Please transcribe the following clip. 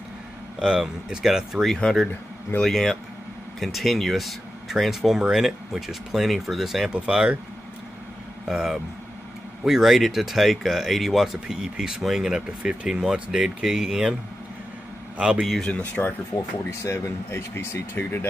It's got a 300 milliamp continuous transformer in it, which is plenty for this amplifier. We rate it to take 80 watts of PEP swing and up to 15 watts dead key in. I'll be using the Striker 447 HPC2 today.